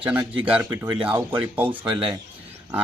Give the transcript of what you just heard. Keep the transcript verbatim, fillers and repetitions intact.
अचानक जी गारपीट व्हायली, अवकाळी पाऊस व्हायला आहे.